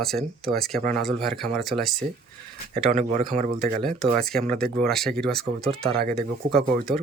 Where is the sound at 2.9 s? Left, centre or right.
Right.